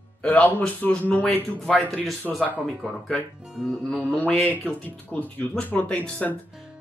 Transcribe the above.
Algumas pessoas não é aquilo que vai atrair as pessoas à Comic Con, ok? Não é aquele tipo de conteúdo, mas pronto, é interessante.